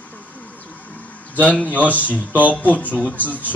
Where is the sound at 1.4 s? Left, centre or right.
Left.